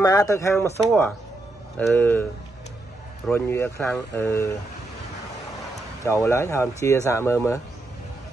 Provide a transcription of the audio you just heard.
មកទៅខាងមកសួរអឺរុញវាខ្លាំងអឺចូលហើយហើយជាសាកមើលមើល។